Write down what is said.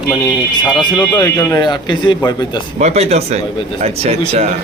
মানে সারা ছিল তো, এই কারণে আটকাইছি, ভয় পাইতাছে। ভয় পাইতাছে। ভয় পাইতাছে। আচ্ছা আচ্ছা।